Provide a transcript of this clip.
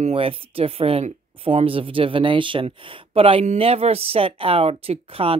With different forms of divination, but I never set out to